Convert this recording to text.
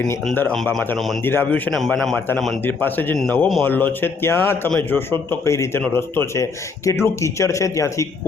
ની અંદર અંબા માતાનું મંદિર આવ્યું છે અને અંબાના માતાના મંદિર પાસે જે નવો મહોલ્લો છે ત્યાં તમે જોશો તો કઈ રીતેનો રસ્તો છે, કેટલું કીચડ છે, ત્યાંથી.